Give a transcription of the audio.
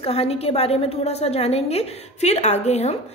कहानी के बारे में थोड़ा सा जानेंगे, फिर आगे हम।